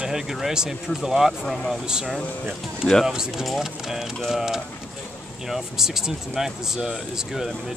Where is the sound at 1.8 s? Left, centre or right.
Centre.